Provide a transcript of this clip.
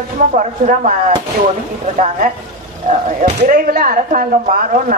வருஷமா குறைச்சுதான் நிதி ஒதுக்கிட்டு இருக்காங்க. விரைவில் அரசாங்கம் மாறும்.